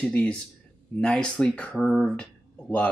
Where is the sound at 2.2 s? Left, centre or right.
Centre.